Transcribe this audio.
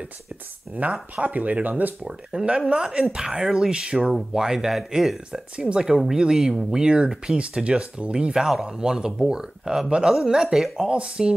It's not populated on this board, and I'm not entirely sure why that is. That seems like a really weird piece to just leave out on one of the boards. But other than that, they all seem